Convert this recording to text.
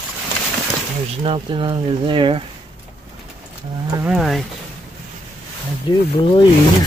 There's nothing under there. Alright. I do believe.